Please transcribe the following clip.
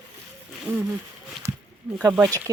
Угу. Кабачки.